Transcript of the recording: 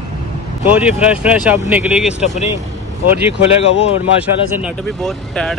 तो जी fresh fresh अब निकलेगी स्टपनी और जी खुलेगा वो। और माशाल्लाह से नट भी बहुत टाइट।